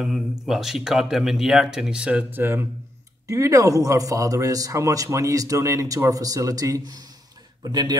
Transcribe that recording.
Well, she caught them in the act, and he said, do you know who her father is? How much money he's donating to our facility? But then they